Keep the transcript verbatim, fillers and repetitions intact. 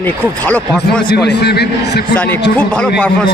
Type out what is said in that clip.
খুব ভালো পারফরমেন্স করে সানি, খুব ভালো পারফরমেন্স।